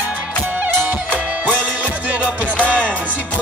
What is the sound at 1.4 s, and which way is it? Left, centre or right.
Music, right.